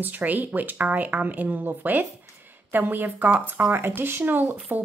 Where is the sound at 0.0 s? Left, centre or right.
Right.